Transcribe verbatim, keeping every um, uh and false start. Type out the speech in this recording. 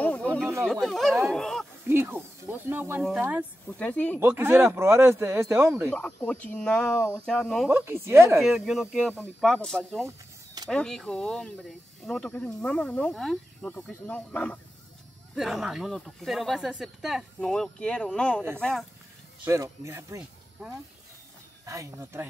No, no lo aguantás. Mijo, vos no aguantás. ¿Usted sí? ¿Vos quisieras probar este, este hombre? No, cochinado, o sea, no. ¿Vos quisieras? Yo no quiero, yo no quiero para mi papá, panzón. Mijo, hombre. No toques a mi mamá, no. ¿Ah? No toques, no, mamá. Pero, mamá, no lo toques. Pero vas a aceptar. No lo quiero, no, es, vea. Pero, mira, pues. ¿Ah? Ay, no traje.